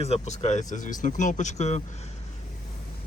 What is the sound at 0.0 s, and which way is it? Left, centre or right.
Speech, left.